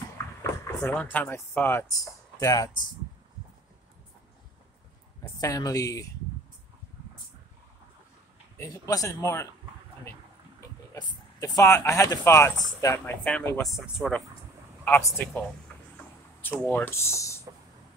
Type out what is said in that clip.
For a long time, I thought that my family, it wasn't more, I mean, I had the thoughts that my family was some sort of obstacle towards